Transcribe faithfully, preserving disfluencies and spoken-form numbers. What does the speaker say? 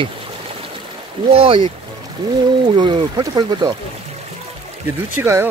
와, 얘, 오, 요, 요, 팔짝, 팔짝, 팔짝. 얘 누치가요.